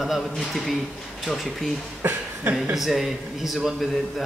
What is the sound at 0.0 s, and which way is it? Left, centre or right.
A man's voice, centre.